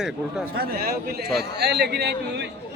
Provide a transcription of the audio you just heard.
গরুটা?